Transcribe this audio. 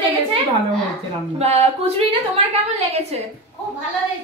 লেগেছে? ভালো হয়েছে রান্না। কচুরিটা তোমার কেমন লেগেছে? খুব ভালো।